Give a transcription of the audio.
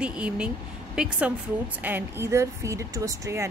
The evening, pick some fruits and either feed it to a stray